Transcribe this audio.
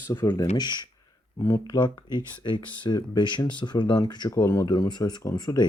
0 demiş. Mutlak x eksi 5'in sıfırdan küçük olma durumu söz konusu değil.